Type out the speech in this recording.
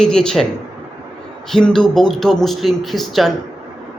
দিয়েছেন হিন্দু, বৌদ্ধ, মুসলিম, খ্রিস্টান।